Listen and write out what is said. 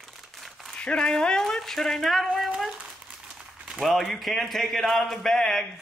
Should I oil it? Should I not oil it? Well, you can take it out of the bag.